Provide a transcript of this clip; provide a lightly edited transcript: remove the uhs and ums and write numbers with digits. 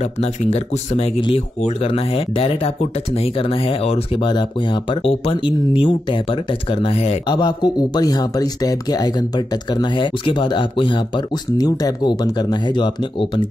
अपना फिंगर कुछ समय के लिए होल्ड करना है, डायरेक्ट आपको टच नहीं करना है और उसके बाद आपको यहाँ पर open in new tab पर टच करना है। अब आपको ऊपर यहाँ पर इस टैब के आइकन पर टच करना है। उसके बाद आपको यहाँ पर उस न्यू टैब को ओपन करना है जो आपने ओपन।